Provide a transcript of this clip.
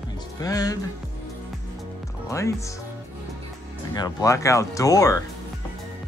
Nice bed, the lights. I got a blackout door.